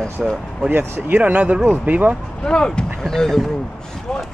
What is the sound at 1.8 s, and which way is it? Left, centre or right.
Speech, right.